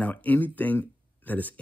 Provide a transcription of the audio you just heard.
Now, anything that is